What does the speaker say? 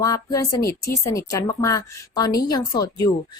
ว่าเพื่อนสนิทที่สนิทกันมากๆ ตอนนี้ยังโสดอยู่